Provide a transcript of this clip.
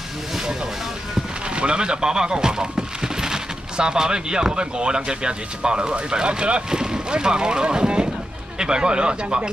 有人欲食800讲完无？300免鱼仔，5免5个人加拼钱，100落啊，100块，100块落啊，100块落啊，100。